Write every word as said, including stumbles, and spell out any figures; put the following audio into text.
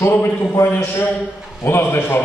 Що робить компанія Shell? Вона знайшла.